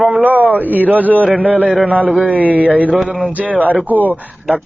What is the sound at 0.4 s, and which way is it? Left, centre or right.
A man's voice, right.